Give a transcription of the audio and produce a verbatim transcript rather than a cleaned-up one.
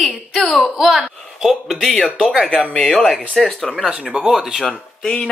Two, one. Hopp, Tiia, Dogecami ei olegi, seest olen mina siin juba voodis ja on teine.